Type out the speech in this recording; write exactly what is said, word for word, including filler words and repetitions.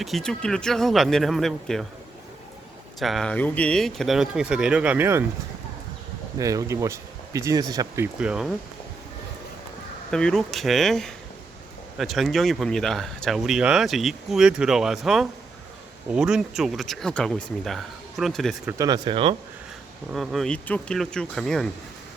이렇게 이쪽 길로 쭉 안내를 한번 해볼게요. 자, 여기 계단을 통해서 내려가면 네, 여기 뭐 비즈니스 샵도 있고요. 그다음에 이렇게 전경이 봅니다. 자, 우리가 지금 입구에 들어와서 오른쪽으로 쭉 가고 있습니다. 프론트 데스크를 떠나서요. 어, 이쪽 길로 쭉 가면.